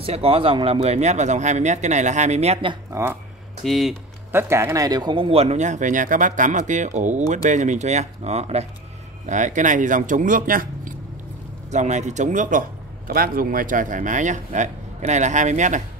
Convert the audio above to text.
Sẽ có dòng là 10m và dòng 20m. Cái này là 20m nhá. Đó. Thì tất cả cái này đều không có nguồn đâu nhá. Về nhà các bác cắm vào cái ổ USB nhà mình cho em. Đó, đây. Đấy, cái này thì dòng chống nước nhá. Dòng này thì chống nước rồi. Các bác dùng ngoài trời thoải mái nhá. Đấy, cái này là 20m này.